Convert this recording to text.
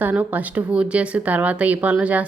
First పూజ చేసి తర్వాత ఈ పనులు చేస్తాను.